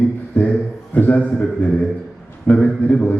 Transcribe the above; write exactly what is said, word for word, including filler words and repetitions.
De özel sebepleri, nöbetleri dolayısıyla.